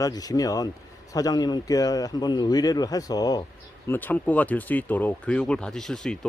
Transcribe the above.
주시면 사장님께 한번 의뢰를 해서 한번 참고가 될 수 있도록 교육을 받으실 수 있도록.